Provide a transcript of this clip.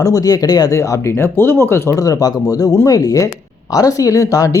அனுமதியே கிடையாது அப்படின்னு பொதுமக்கள் சொல்றதை பார்க்கும்போது உண்மையிலேயே அரசியலையும் தாண்டி